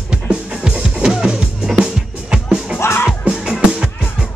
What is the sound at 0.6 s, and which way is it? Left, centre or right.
Music, centre.